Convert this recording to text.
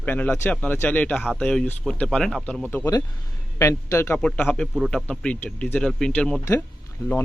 Panel আছে, আপনারা চাইলে এটা হাতায়ও ইউজ করতে পারেন আপনার মতো করে। প্যান্টটার কাপড়টা হবে পুরোটা আপনার প্রিন্টেড, ডিজিটাল প্রিন্টের মধ্যে। লন।